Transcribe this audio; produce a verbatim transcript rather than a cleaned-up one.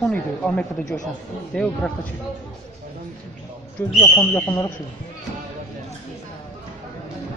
Yapon idi Amerikada görüşən. Deyə o qıraqdakı. Gözü Yapon, Yaponlara oxşuyur.